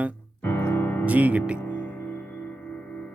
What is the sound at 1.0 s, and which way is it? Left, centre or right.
Speech, right.